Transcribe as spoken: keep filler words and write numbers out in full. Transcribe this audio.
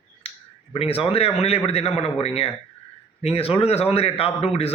இப்போ நீங்கள் சௌந்தர்யா முன்னிலைப்படுத்தி என்ன பண்ண போகிறீங்க? நீங்கள் சொல்லுங்கள், சௌந்தர்யா டாப் டூ.